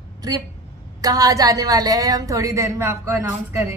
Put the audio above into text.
Trip कहाँ जाने वाले हैं हम थोड़ी देर में आपको अनाउंस करेंगे।